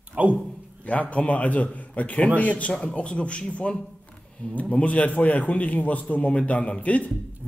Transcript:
Au! Ja, komm mal, also man könnte jetzt schon am Ochsenkopf Skifahren. Man muss sich halt vorher erkundigen, was da momentan dann gilt.